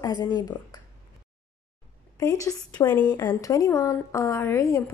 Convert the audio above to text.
As an ebook. Pages 20 and 21 are really important.